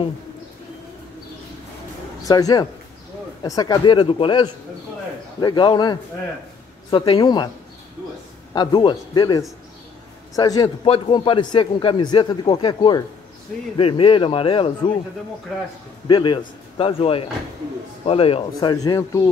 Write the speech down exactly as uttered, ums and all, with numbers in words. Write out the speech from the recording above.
Sargento, essa cadeira é do colégio? É do colégio. Legal, né? É. Só tem uma? Duas. Ah, duas, beleza. Sargento, pode comparecer com camiseta de qualquer cor. Sim. Vermelha, amarela, azul. É democrático. Beleza, tá joia. Olha aí, ó, o sargento.